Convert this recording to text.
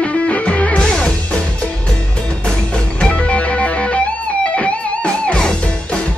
(no speech)